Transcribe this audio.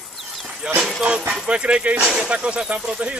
Y así todo, ¿tú puedes creer que dicen que estas cosas están protegidas?